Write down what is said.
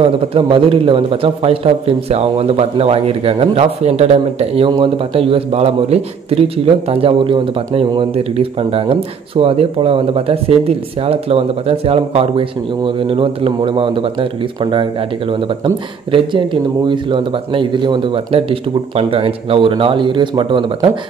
வந்து பார்த்தீங்கன்னா மதுரையில் வந்து பார்த்தீங்கன்னா 5 ஸ்டார் ஃபிலிம்ஸ் அவங்க வந்து பார்த்தீங்கன்னா வாங்கியிருக்காங்க. ரஃப் என்டர்டைன்மெண்ட் இவங்க வந்து பார்த்தீங்கன்னா யூஎஸ் பாலமுரளி திருச்சியிலும் தஞ்சாவூர்லேயும் வந்து பார்த்தீங்கன்னா இவங்க வந்து ரிலீஸ் பண்ணுறாங்க. ஸோ அதே போல் வந்து பார்த்தா செந்தில் சேலத்தில் வந்து பார்த்தீங்கன்னா சேலம் கார்பரேஷன் இவங்க நிறுவனத்தில் மூலமாக வந்து பார்த்தீங்கன்னா ரிலீஸ் பண்ணுறாங்க. ஆர்டிகல் வந்து பார்த்தீங்கன்னா ரெட் ஜெயண்ட் இந்த மூவிஸில் வந்து பார்த்தீங்கன்னா இதுலேயும் வந்து பார்த்தீங்கன்னா டிஸ்ட்ரிபியூட் பண்ணுறாங்க. சரிங்களா? ஒரு 4 ஏரியாஸ் மட்டும் வந்து பார்த்தா.